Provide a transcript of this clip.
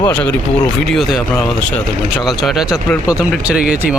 আশা করি পুরো ভিডিওতে আপনারা আমাদের সাথে থাকবেন। সকাল 6টায় চাঁদপুরের প্রথম ট্রিপ ছেড়ে গিয়েছি।